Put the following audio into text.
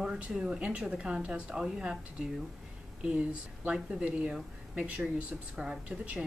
Order to enter the contest, all you have to do is like the video, make sure you subscribe to the channel.